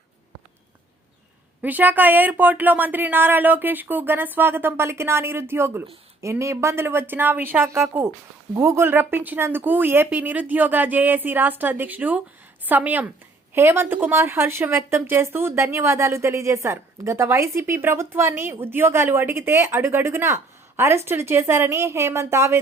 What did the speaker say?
విశాఖ ఎయిర్పోర్టులో మంత్రి నారా లోకేష్ కు ఘన స్వాగతం పలికిన నిరుద్యోగులు. ఎన్ని ఇబ్బందులు వచ్చినా విశాఖకు గూగుల్ రప్పించినందుకు ఏపీ నిరుద్యోగ జేఏసీ రాష్ట్ర అధ్యక్షుడు సమయం హేమంత్ కుమార్ హర్షం వ్యక్తం చేస్తూ ధన్యవాదాలు తెలియజేశారు. గత వైసీపీ ప్రభుత్వాన్ని ఉద్యోగాలు అడిగితే అడుగడుగునా అరెస్టులు చేశారని హేమంత్ ఆవేదన.